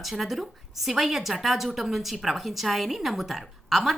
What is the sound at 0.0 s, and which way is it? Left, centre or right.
A woman's voice, centre.